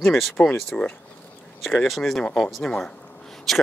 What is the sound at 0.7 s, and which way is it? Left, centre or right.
Speech, centre.